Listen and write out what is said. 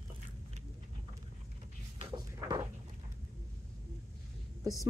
The